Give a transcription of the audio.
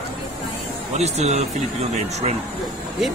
What is the Filipino name? Shrimp.